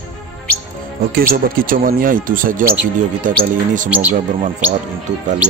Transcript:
Oke Sobat Kicaumania, itu saja video kita kali ini. Semoga bermanfaat untuk kalian.